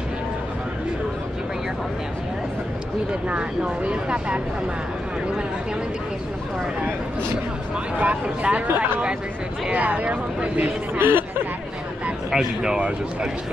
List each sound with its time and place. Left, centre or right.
3.1 s speech: right
8.0 s speech: right
8.6 s speech: right
9.7 s speech: right
11.0 s chatter: right
12.3 s speech: centre